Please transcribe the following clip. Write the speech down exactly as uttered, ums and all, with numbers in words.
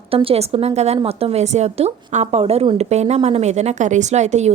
మొత్తం చేసుకున్నాం కదా అని మొత్తం వేసేయొద్దు. ఆ పౌడర్ ఉండిపోయినా మనం ఏదైనా కర్రీస్లో అయితే.